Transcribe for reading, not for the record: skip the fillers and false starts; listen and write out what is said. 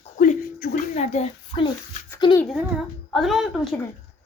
Kukuli, Cugulim nerede? Fukuli. Fukuli'ydi değil mi ya? Adını unuttum kedinin.